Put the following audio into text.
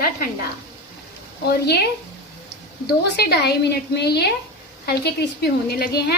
ठंडा। और ये 2 से 2.5 मिनट में ये हल्के क्रिस्पी होने लगे हैं।